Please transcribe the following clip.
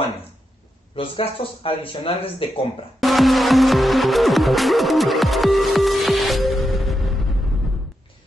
Los gastos adicionales de compra.